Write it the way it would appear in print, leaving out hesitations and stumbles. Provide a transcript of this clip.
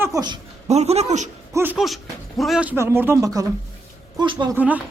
Koş. Balkona koş. Koş koş. Burayı açmayalım, oradan bakalım. Koş balkona.